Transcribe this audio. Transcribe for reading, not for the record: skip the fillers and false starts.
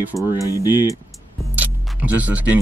For real, you did? Just a skinny.